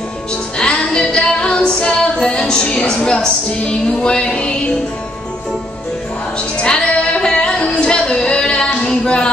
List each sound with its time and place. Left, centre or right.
0.6 s female singing: left
6.6 s music: centre
8.8 s a sound: centre